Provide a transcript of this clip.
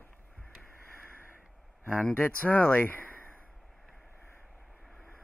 And it's early.